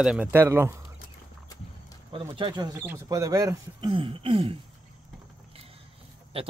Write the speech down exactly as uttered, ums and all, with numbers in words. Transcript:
De meterlo. Bueno, muchachos, así como se puede ver, esto.